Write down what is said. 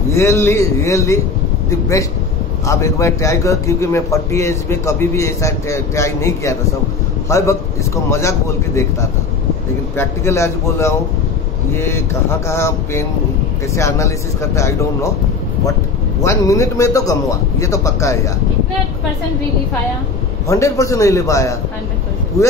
Really really the best. आप एक बार try करो, क्योंकि मैं 40 एज में कभी भी ऐसा ट्राई नहीं किया था। सब हर वक्त इसको मजाक बोल के देखता था, लेकिन प्रैक्टिकल आज बोल रहा हूँ। ये कहाँ कहाँ पेन कैसे एनालिसिस करते हैं I don't know, but 1 minute में तो कम हुआ, ये तो पक्का है यार। कितने परसेंट रिलीफ आया? 100% रिलीफ आया। 100%। पूरे।